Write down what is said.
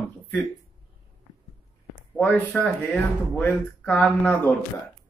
Fifth, পয়সা, health, wealth কার না দরকার?